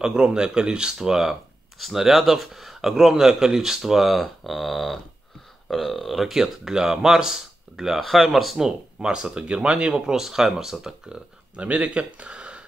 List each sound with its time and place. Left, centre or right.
0.0 s speech: right; by 8.5 s centre
8.5 s speech: centre
10.0 s speech: centre
11.5 s speech: right